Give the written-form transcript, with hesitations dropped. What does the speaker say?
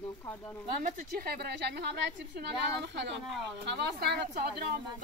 کار دارم. و من تو چی خبره؟ می‌خوام رد چیپسونم یادم خنم. حواسم صادرام.